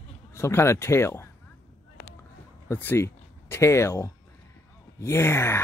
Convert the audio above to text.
Some kind of tail. Let's see. Tail. Yeah.